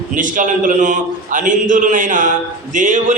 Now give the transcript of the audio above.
నిష్కలంకులను అనిందులునైన దేవుని.